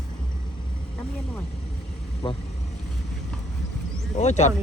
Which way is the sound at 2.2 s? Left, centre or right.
Left.